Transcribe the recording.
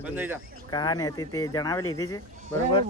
કહાની હતી તે જણાવી લીધી છે, બરોબર.